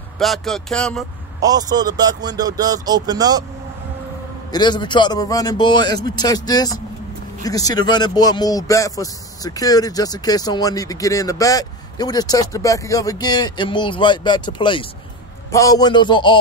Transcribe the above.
Backup camera. Also, the back window does open up. It is a retractable running board. As we touch this, you can see the running board move back for security, just in case someone need to get in the back. Then we just touch the back of it again, it moves right back to place. Power windows on all.